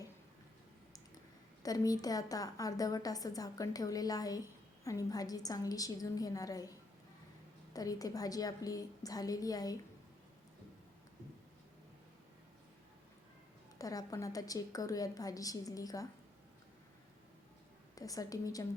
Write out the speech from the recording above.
तर मी इथे आता अर्धवट असं झाकण ठेवलेलं आहे आणि भाजी चांगली शिजून घेणार आहे. तर इथे भाजी आपली झालेली आहे. तर आपण आता चेक करूयात भाजी शिजली का. त्यासाठी मी चमचा.